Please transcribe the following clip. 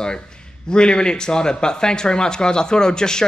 So really, really excited. But thanks very much, guys. I thought I would just show